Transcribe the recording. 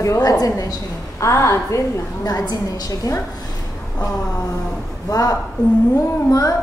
Yo'q. Отдельно yashagan. А, отдельно. Да, отдельно yashagan. Va umuman.